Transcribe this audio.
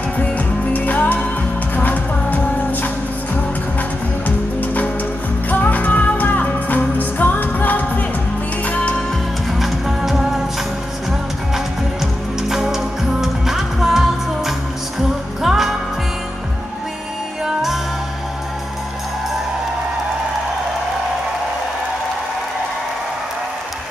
Pick me up. Come my wild horse, come, come pick me up. Come my wild horse, come, come pick me up. Come my wild horse, come, come pick me up.